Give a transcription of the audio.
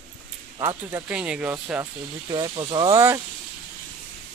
A tu také někdo se asi ubytuje, pozor.